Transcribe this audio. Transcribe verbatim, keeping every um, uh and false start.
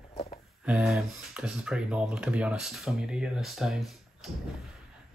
Um, this is pretty normal, to be honest, for me to eat at this time.